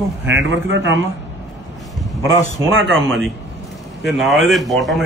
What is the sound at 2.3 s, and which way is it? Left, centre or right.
Speech, right.